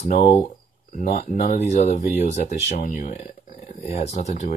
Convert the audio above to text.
None of these other videos that they're showing you. It has nothing to do.